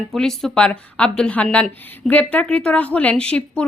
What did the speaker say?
Police super Abdul Hannan. গ্রেপ্তারকৃতরা হলেন শিবপুর।